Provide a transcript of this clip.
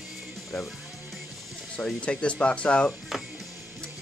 Whatever. So you take this box out.